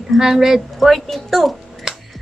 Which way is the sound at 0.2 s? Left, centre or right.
Centre.